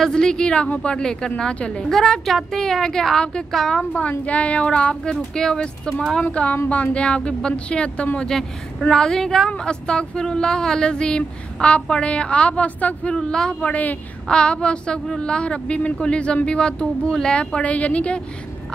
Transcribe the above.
नज़ली की राहों पर लेकर ना चलें। अगर आप चाहते हैं कि आपके काम बन जाए और आपके रुके हुए तमाम काम बन जाएँ, आपकी बंदिशें ख़त्म हो जाएँ, तो नाज़रीन कराम अस्तगफिरुल्लाह अल-अज़ीम आप पढ़ें, आप अस्तगफिरुल्लाह पढ़ें, आप अस्तगफिरुल्लाह रब्बी मिन कुल्ली ज़म्बी व तूबू इलैह पढ़ें, यानी कि।